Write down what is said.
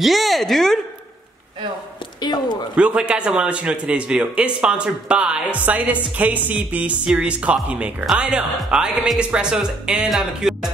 Yeah, dude! Ew. Ew. Real quick, guys, I want to let you know today's video is sponsored by Cyetus KCB Series Coffee Maker. I know, I can make espressos and I'm a cute ass.